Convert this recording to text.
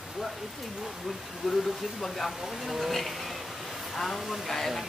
Gua itu ibu gua duduk situ bagi amplop aja kan. Ampun, gak enak.